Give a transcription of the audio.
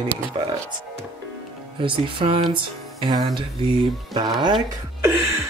But there's the front and the back.